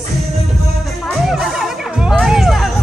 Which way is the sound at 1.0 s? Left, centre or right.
Centre.